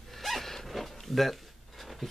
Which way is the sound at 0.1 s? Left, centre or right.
Centre.